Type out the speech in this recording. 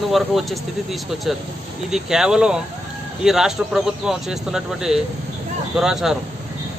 వరకు వచ్చే స్థితి తీసుకొచ్చారు. ఇది కేవలం ఈ రాష్ట్ర ప్రభుత్వం చేస్తున్నటువంటి దురాచారం.